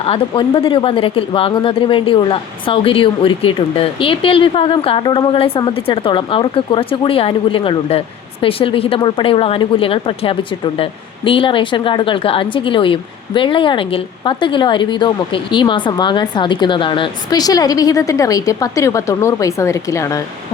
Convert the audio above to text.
അതും 9 രൂപ നിരക്കിൽ വാങ്ങുന്നതിന് വേണ്ടിയുള്ള സൗകര്യവും ഒരുക്കിയിട്ടുണ്ട്. APL വിഭാഗം കാർഡുടമകളെ സംബന്ധിച്ചിടത്തോളം അവർക്ക് കുറച്ചുകൂടി ആനുകൂല്യങ്ങളുണ്ട്. സ്പെഷ്യൽ വിഹിതം ഉൾപ്പെടെയുള്ള ആനുകൂല്യങ്ങൾ പ്രഖ്യാപിച്ചിട്ടുണ്ട്. നീല റേഷൻ കാർഡുകൾക്ക് 5 കിലോയും വെള്ളയാണെങ്കിൽ 10 കിലോ അരിവീതവുമൊക്കെ ഈ മാസം വാങ്ങാൻ സാധിക്കുന്നതാണ്. സ്പെഷ്യൽ അരിവിഹിതത്തിന്റെ റേറ്റ് 10 രൂപ 90 പൈസ നിരക്കിലാണ്.